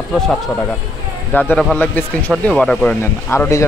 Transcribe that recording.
মাত্র 700 টাকা। যার যারা ভালো লাগবে স্ক্রিনশট দিয়ে অর্ডার করে নেন। আরও ডিজাইন।